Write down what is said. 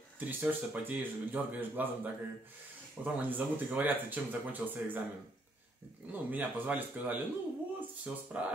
Трясешься, потеешь, дергаешь глазом, так и потом они зовут и говорят, чем закончился экзамен. Ну, меня позвали, сказали, ну вот, все справились.